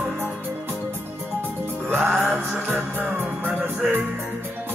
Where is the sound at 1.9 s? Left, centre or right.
Right.